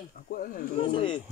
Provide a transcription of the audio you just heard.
Aku.